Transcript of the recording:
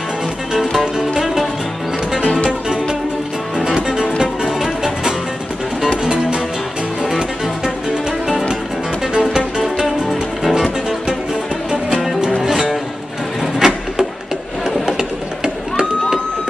(no speech)